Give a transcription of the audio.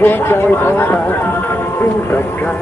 หัวใจของมัน